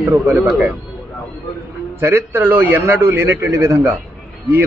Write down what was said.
రూపాయలు బకాయి. చరిత్రలో ఎన్నడూ లేనటువంటి విధంగా ఈ